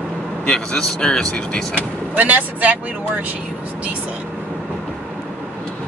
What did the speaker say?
Yeah, because this area seems decent. And that's exactly the word she used, decent.